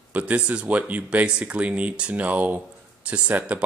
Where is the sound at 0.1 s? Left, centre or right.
Centre.